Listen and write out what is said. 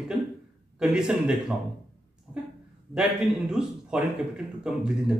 Condition in the economy, okay, that will induce foreign capital to come within the.